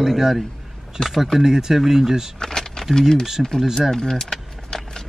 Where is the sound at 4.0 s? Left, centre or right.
Centre.